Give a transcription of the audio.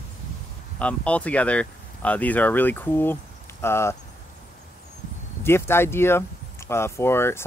Altogether, these are a really cool gift idea for